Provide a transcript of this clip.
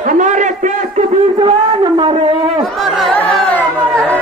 हमारे देश के वीर जवान हमारे।